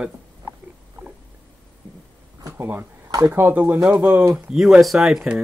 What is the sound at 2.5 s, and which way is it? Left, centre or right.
Speech, right.